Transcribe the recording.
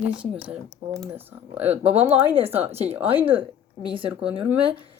İçin göstereyim. Babamın hesabı. Evet, babamla aynı hesap, şey, aynı bilgisayarı kullanıyorum ve